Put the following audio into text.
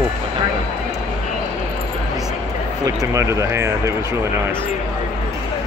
Just flicked him under the hand. It was really nice.